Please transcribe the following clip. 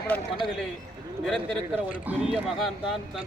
மனதிலே நிறைந்திருக்கிற ஒரு பெரிய மகான் தான்.